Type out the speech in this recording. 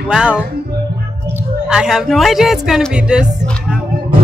Wow. I have no idea it's going to be this.